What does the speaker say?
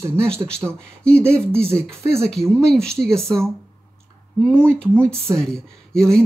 Nesta questão e devo dizer que fez aqui uma investigação muito, muito séria. Ele